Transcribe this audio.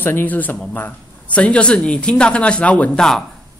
神经是什么吗？神经就是你听到、看到、想到、闻到。